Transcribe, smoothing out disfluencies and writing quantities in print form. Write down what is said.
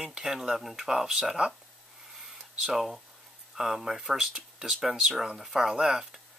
10, 11, and 12 set up. So my first dispenser on the far left